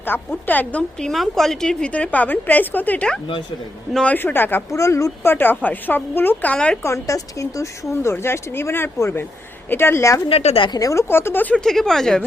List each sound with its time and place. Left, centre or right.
0.0 s a woman's voice: left; by 1.9 s centre
1.9 s a woman's voice: centre
4.7 s speech: left
5.3 s a woman's voice: left
6.8 s a woman's voice: left
11.1 s a woman's voice: left
11.5 s speech: centre